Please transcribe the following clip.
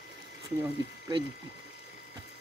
Esse negócio de pé de...